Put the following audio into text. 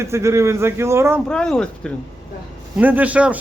30 гривень за кілограм, правильно, Лесь Петрівна? Да. Не дешевше.